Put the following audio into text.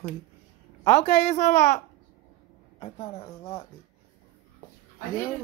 Okay, it's unlocked. I thought I unlocked it. I did.